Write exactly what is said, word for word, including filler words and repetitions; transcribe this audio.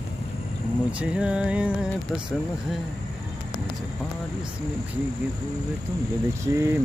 मुझे आए पसंद है, मुझे बारिश में भीगे हुए तुम। ये देखिए।